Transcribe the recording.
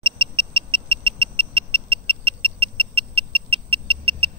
(no speech)